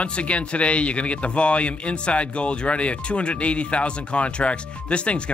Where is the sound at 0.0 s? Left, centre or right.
Left.